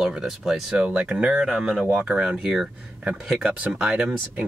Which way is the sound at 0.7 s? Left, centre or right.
Centre.